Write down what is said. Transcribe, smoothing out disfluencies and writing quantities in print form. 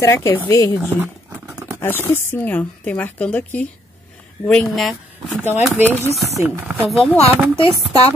Será que é verde? Acho que sim, ó. Tem marcando aqui. Green, né? Então é verde sim. Então vamos lá, vamos testar.